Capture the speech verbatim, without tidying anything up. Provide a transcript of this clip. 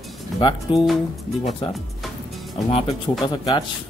Back to the WhatsApp. अब वहाँ पे एक छोटा सा कैच।